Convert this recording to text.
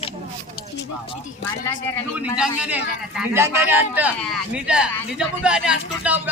నువ్వు నిజంగానే అంట, నిజముగానే అంటున్నావు.